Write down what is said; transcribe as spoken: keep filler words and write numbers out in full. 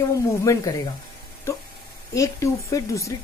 वो मूवमेंट करेगा। तो एक ट्यूब फीट दूसरी।